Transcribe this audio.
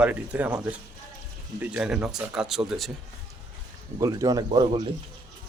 বাড়িটিতে আমাদের ডিজাইনের নকশার কাজ চলতেছে। গলিটি অনেক বড় গলি।